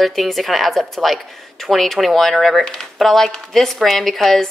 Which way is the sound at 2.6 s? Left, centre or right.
Centre.